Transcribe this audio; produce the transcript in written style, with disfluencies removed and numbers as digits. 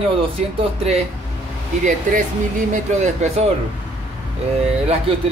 203 y de 3 milímetros de espesor. Las que